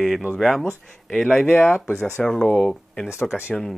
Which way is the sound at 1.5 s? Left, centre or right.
Left.